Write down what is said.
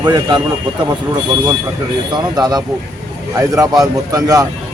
రాబోయే కాలంలో కొత్త బస్సులు కూడా కొనుగోలు ప్రక్రియ చేస్తాను. దాదాపు హైదరాబాద్ మొత్తంగా